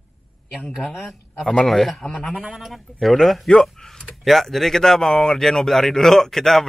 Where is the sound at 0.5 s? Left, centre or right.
Centre.